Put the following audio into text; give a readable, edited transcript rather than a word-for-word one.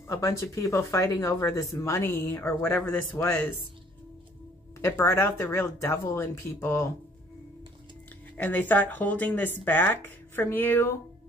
A bunch of people fighting over this money or whatever this was. It brought out the real devil in people. And they thought holding this back from you